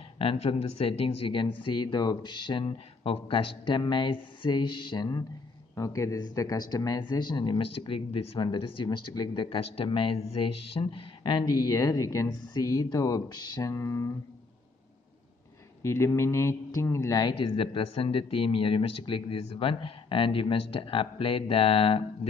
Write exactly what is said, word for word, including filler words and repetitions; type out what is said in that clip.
And from the settings you can see the option of customization. Okay, this is the customization, and you must click this one, that is, you must click the customization, and here you can see the option illuminating light is the present theme. Here you must click this one and you must apply the